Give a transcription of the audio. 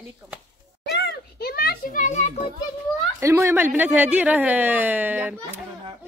المهم البنات هادي راه.